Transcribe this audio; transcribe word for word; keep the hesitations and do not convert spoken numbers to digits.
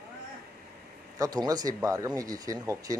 ก็ถุงละสิบบาทก็มีกี่ชิ้นหกชิ้น